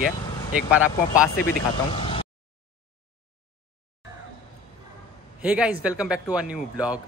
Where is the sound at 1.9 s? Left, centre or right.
Centre.